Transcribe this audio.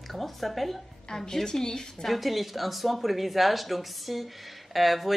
Comment ça s'appelle? Un beauty lift. Beauty lift, un soin pour le visage. Donc si vous